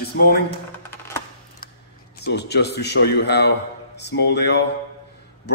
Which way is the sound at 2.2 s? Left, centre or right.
Left.